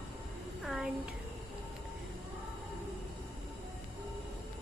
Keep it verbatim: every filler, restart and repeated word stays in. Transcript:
And.